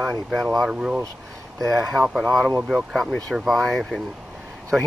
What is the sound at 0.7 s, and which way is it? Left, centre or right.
Speech, centre.